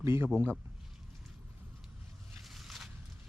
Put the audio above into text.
ดีครับผมครับ